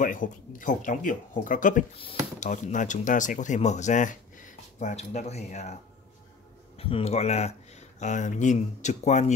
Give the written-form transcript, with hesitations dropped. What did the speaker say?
Vậy hộp đóng kiểu hộp cao cấp ấy. Đó là chúng ta sẽ có thể mở ra và chúng ta có thể gọi là nhìn trực quan.